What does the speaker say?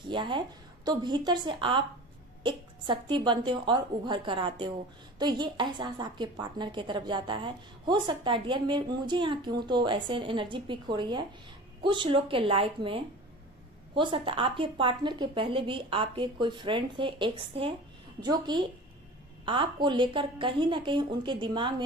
किया है तो भीतर से आप एक शक्ति बनते हो और उभर कर आते हो। तो ये एहसास आपके पार्टनर के तरफ जाता है। हो सकता है डियर, मुझे यहाँ क्यों तो ऐसे एनर्जी पिक हो रही है, कुछ लोग के लाइफ में हो सकता है आपके पार्टनर के पहले भी आपके कोई फ्रेंड थे, एक्स थे, जो कि आपको लेकर कहीं ना कहीं उनके दिमाग में।